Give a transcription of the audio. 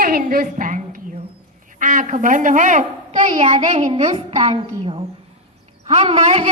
हिंदुस्तान की हो, आंख बंद हो तो यादें हिंदुस्तान की हो। हम मर।